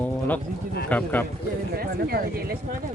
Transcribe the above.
แล้วครับครับ